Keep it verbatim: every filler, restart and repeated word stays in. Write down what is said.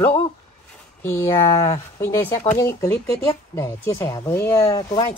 Lỗ. Thì à, Vinh đây sẽ có những clip kế tiếp để chia sẻ với cô bác.